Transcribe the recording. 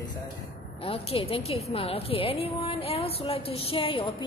Okay, thank you, Ikmal. Okay, anyone else would like to share your opinion?